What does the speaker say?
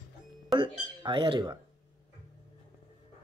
Ahí arriba.